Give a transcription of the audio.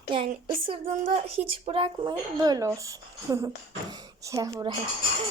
Yani ısırdığında hiç bırakmayın, böyle olsun. Ya buraya.